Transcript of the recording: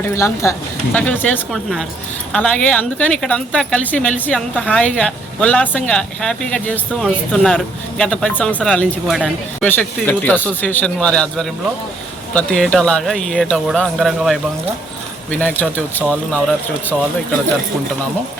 వీళ్ళంతా చక్కగా చేసుకుంటున్నారు. అలాగే అందుకని ఇక్కడంతా కలిసి మెలిసి అంత హాయిగా ఉల్లాసంగా హ్యాపీగా చేస్తూ వస్తున్నారు గత 10 సంవత్సరాల నుంచి కూడా. యువశక్తి యూత్ అసోసియేషన్ వారి ఆధ్వర్యంలో ప్రతి ఏటా లాగా ఈ ఏటా కూడా అంగరంగ వైభవంగా వినాయక చవితి ఉత్సవాలు, నవరాత్రి ఉత్సవాలు ఇక్కడ జరుపుకుంటున్నాము.